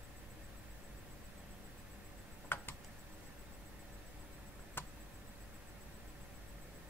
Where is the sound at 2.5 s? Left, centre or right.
Left.